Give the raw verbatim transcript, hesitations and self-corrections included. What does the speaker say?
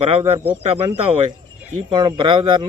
ભરાવદાર પોપટા બનતા હોય એ પણ ભરાવદાર.